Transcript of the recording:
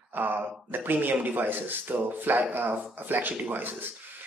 the premium devices, the flagship devices.